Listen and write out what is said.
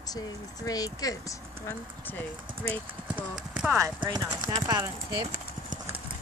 2, 3, good. 1, 2, 3, 4, 5. Very nice. Now balance him.